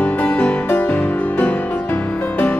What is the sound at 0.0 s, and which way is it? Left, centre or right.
Music, left.